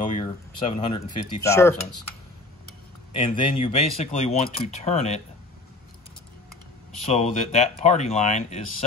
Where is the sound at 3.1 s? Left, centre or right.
Centre.